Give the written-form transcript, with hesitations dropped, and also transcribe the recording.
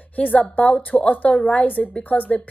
He's about to authorize it because the